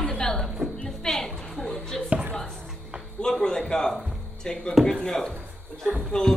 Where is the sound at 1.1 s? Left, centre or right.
Centre.